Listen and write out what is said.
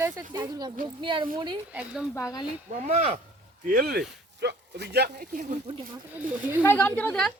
এসেছি ঘুগনি আর মুড়ি, একদম বাঙালি। মামা তেল রে, ওদিক যা। গামছাটা দেখ।